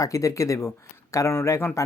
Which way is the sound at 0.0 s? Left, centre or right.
Left.